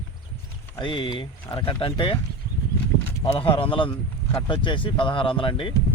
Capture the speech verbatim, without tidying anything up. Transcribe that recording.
అది అరకట్ట అంటే పదహారు వందల కట్ట వచ్చేసి పదహారు వందలండి.